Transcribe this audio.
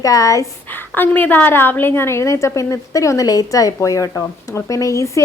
Guys, അങ്ങനെ ഇതാ രാവിലെ ഞാൻ എഴുന്നേറ്റപ്പോൾ ഇന്ന് ഇത്തിരി ഒന്ന് ലേറ്റായി പോയി കേട്ടോ. പിന്നെ ഈസി.